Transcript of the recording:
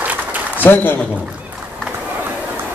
Sayın Kaymakamım.